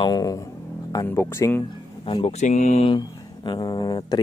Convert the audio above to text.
Mau unboxing.